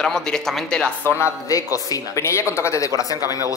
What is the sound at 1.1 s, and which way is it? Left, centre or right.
A man's voice, left.